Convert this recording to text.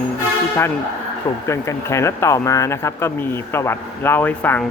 ที่ท่านปลูกต้นกันแคนและต่อมานะครับ ก็มีประวัติเล่าให้ฟัง